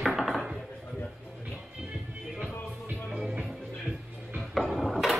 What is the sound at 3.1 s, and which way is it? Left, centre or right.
Music, centre.